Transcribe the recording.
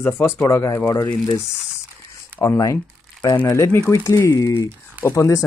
The first product I have ordered in this online, and let me quickly open this.